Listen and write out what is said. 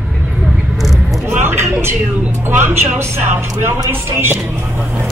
Welcome to Guangzhou South Railway Station.